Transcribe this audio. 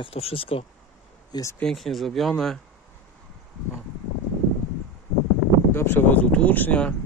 Jak to wszystko jest pięknie zrobione. O. Do przewozu tłucznia.